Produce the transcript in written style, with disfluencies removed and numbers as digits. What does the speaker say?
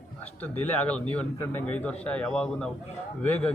ಅಷ್ಟು ಡಿಲೇ ಆಗಲ್ಲ. ನೀವು ಅಂದ್ಕೊಂಡಂಗೆ 5 ವರ್ಷ ಯಾವಾಗೂ ನಾವು ವೇಗ.